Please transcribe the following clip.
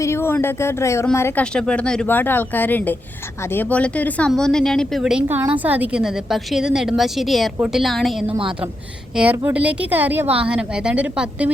പിരിവ് കൊണ്ടൊക്കെ ഡ്രൈവർമാരെ കഷ്ടപ്പെടുന്ന ഒരുപാട് ആൾക്കാരുണ്ട്. അതേപോലത്തെ ഒരു സംഭവം തന്നെയാണ് ഇപ്പോൾ ഇവിടെയും കാണാൻ സാധിക്കുന്നത്. പക്ഷേ ഇത് നെടുമ്പാശ്ശേരി എയർപോർട്ടിലാണ് എന്ന് മാത്രം. എയർപോർട്ടിലേക്ക് കയറിയ വാഹനം ഏതാണ്ട് ഒരു 10